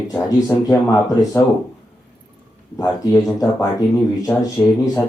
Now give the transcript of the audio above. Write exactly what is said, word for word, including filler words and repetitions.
ઝાઝી સંખ્યામાં આપણે સૌ ભારતીય જનતા પાર્ટીની વિચાર શ્રેણી સાથે.